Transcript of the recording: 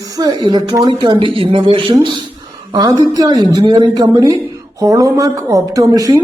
Electronic and Innovations, Aditya Engineering Company, Holomac Opto Machine.